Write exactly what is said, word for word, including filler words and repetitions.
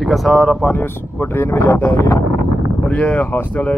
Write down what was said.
का सारा पानी उस वो ड्रेन में जाता है ये। और ये हॉस्टल है।